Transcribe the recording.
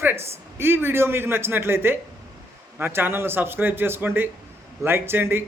Friends, ఈ video మీకు నచ్చినట్లయితే నా ఛానల్ని సబ్స్క్రైబ్ చేసుకోండి, లైక్ చేయండి.